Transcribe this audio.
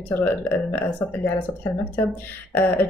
اللي على سطح المكتب.